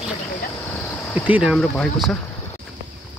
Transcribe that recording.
यति राम्रो भएको छ।